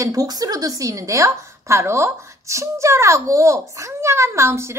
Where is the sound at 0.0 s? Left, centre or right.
Right.